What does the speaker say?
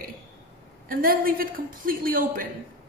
And then leave it completely open.